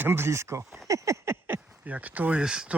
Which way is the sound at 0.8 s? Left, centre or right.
Right.